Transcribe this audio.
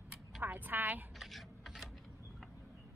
快菜。